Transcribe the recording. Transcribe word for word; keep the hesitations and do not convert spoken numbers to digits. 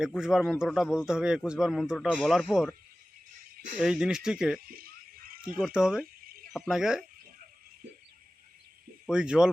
একুশ বার মন্ত্রটা বলতে হবে। একুশ বার মন্ত্রটা বলার পর এই জিনিসটিকে কি করতে হবে আপনাকে, ওই জল।